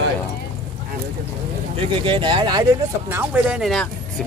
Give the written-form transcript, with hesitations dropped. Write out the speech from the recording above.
Kìa kìa kìa, để lại đi, nó sụp não BD này nè.